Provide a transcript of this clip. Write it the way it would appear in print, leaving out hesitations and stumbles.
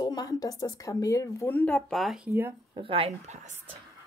So machen, dass das Kamel wunderbar hier reinpasst.